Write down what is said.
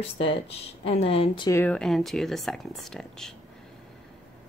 Stitch, and then 2 into the second stitch.